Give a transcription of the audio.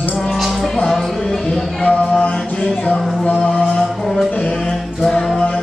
Somavidhinā jitavā munindo,